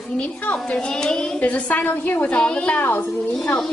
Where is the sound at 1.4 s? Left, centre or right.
Left.